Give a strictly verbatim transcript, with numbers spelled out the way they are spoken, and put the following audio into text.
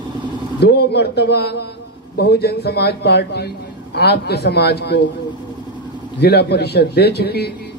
दो मर्तबा बहुजन समाज पार्टी आपके समाज को जिला परिषद दे चुकी।